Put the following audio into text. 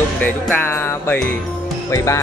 Để chúng ta bày bài.